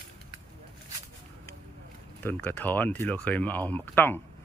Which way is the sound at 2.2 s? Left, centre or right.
Centre.